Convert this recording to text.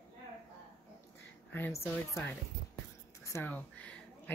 I am so excited. So I